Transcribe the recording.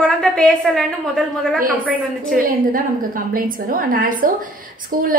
குழந்தை பேசலன்னு முதல் முதல்ல கம்ப்ளைண்ட் வந்துச்சு. ஸ்கூல்ல இருந்து தான் நமக்கு கம்ப்ளைண்ட்ஸ் வரும். அண்ட் ஆல்சோ ஸ்கூல்ல.